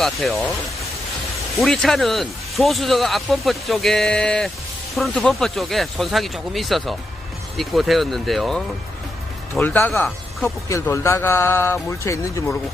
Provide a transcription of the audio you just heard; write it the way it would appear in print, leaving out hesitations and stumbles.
같아요. 우리 차는 조수석 앞범퍼 쪽에, 프론트 범퍼 쪽에 손상이 조금 있어서 입고 되었는데요. 돌다가 커브길 돌다가 물체 있는지 모르고.